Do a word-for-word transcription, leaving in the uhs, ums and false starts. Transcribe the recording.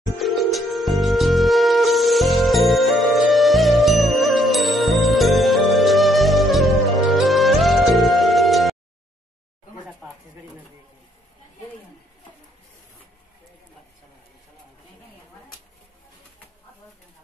(no speech)